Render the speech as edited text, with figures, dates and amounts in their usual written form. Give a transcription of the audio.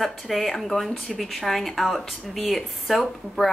Up today, I'm going to be trying out the Soapbrow